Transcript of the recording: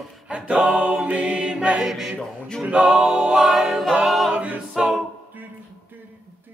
I don't mean maybe. Don't you know I love you so?